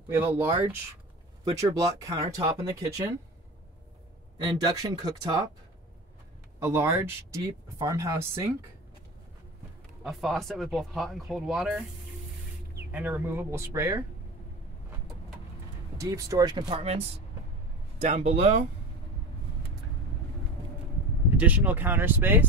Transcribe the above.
We have a large butcher block countertop in the kitchen, an induction cooktop, a large deep farmhouse sink, a faucet with both hot and cold water, and a removable sprayer. Deep storage compartments down below, additional counter space.